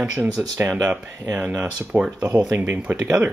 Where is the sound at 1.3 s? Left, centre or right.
Right.